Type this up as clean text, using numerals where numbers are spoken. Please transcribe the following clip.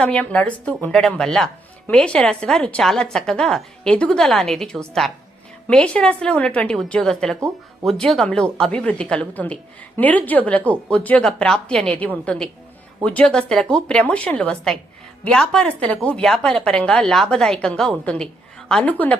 సమయం నడుస్తూ ఉండడం వల్ల మేషరాశి వారు చాలా చక్కగా ఎదుగుదల అనేది చూస్తారు. మేషరాశిలో ఉన్నటువంటి ఉద్యోగస్తులకు ఉద్యోగంలో అభివృద్ధి కలుగుతుంది. నిరుద్యోగులకు ఉద్యోగ ప్రాప్తి అనేది ఉంటుంది. ఉద్యోగస్తులకు ప్రమోషన్లు వస్తాయి. వ్యాపారస్తులకు వ్యాపార పరంగా లాభదాయకంగా ఉంటుంది. అనుకున్న